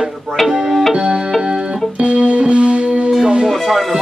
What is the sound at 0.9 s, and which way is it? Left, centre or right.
Music, right.